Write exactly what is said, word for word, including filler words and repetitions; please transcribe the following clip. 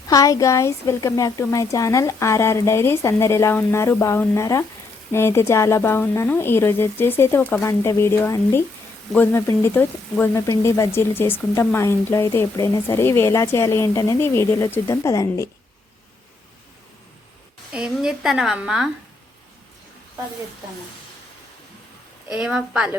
Hi guys, welcome back to my channel R R Diaries. అందరు ఎలా ఉన్నారు? బాగున్నారా? నేనైతే చాలా బాగున్నాను. ఈరోజు వచ్చేసి అయితే ఒక వంట వీడియో అండి. గోధుమ పిండితో గోధుమ పిండి బజ్జీలు చేసుకుంటాం మా ఇంట్లో అయితే ఎప్పుడైనా సరే. ఇవి ఎలా చేయాలి ఏంటనేది వీడియోలో చూద్దాం పదండి. ఏం చేస్తున్నావమ్మా? అప్పాలు చేస్తాను. ఏమప్పాలు?